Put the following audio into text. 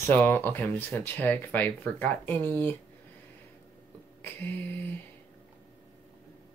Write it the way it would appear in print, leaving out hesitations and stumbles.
So, okay, I'm just gonna check if I forgot any. Okay.